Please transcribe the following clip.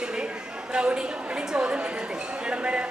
പ്രൗഢി വിളിച്ചോതും വിധത്തിൽ വിളംബര.